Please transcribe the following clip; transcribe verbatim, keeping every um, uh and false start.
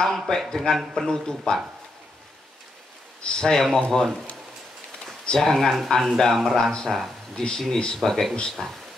Sampai dengan penutupan. Saya mohon jangan Anda merasa di sini sebagai ustadz.